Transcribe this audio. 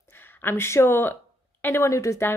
I'm sure anyone who does